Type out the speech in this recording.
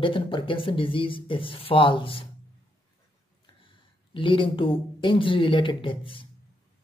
Death in Parkinson's disease is falls, leading to injury-related deaths.